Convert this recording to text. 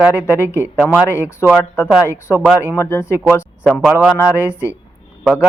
તરીકે તમારે 108 તથા 112 ઇમરજન્સી કોલ સંભાળવાના રહેશે. પગાર.